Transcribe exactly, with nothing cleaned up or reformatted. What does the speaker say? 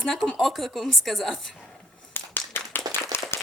Знаком окликом сказати.